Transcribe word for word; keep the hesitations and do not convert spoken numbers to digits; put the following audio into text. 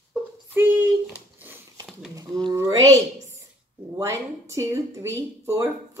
Oopsie. Grapes. One, two, three, four,